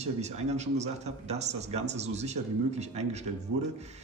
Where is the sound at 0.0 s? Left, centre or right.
Right.